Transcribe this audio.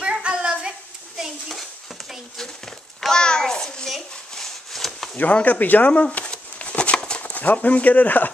I love it. Thank you. Thank you. Wow. Johanka pajama? Help him get it up.